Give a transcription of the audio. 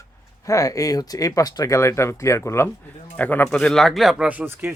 হ্যাঁ, এই হচ্ছে এই পাঁচটা গ্যালারিটা আমি ক্লিয়ার করলাম। এখন আপনাদের লাগলে আপনারা শুধু স্ক্রিন।